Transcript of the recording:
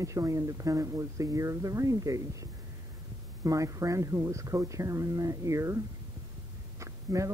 Financially independent was the year of the Raingage. My friend who was co-chairman that year met